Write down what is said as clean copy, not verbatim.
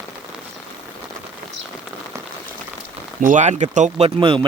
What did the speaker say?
มื้อวานก็ตกเบิดมื้อ